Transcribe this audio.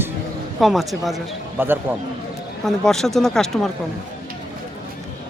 কম আছে বাজার। বাজার কম। মানে বর্ষার জন্য কাস্টমার কম।